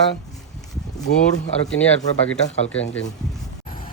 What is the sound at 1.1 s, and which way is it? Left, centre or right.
Speech, left.